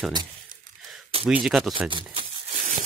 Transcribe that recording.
よね。V 字カットされてるね。